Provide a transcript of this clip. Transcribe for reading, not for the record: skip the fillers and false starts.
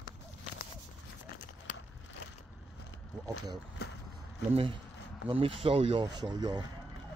Okay, let me show y'all.